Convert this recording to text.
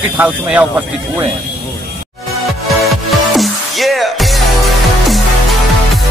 House में यहाँ उपस्थित हुए हैं।